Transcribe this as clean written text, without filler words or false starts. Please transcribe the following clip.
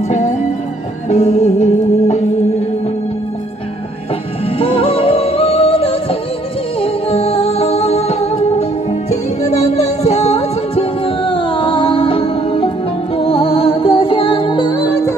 城里。哦，我的亲情啊，情啊淡淡小亲情啊，我的想的。